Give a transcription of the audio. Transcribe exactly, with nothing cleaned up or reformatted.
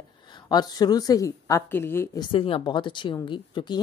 और शुरू से ही आपके लिए स्थितियां बहुत अच्छी होंगी, क्योंकि।